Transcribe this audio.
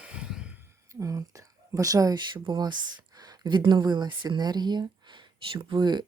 От. Бажаю, щоб у вас відновилась енергія, щоб ви